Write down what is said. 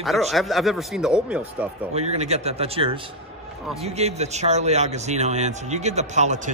I don't know. I've never seen the oatmeal stuff, though. Well, you're going to get that. That's yours. Awesome. You gave the Charlie Agozzino answer. You give the politician.